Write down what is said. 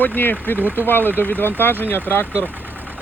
Сьогодні підготували до відвантаження трактор.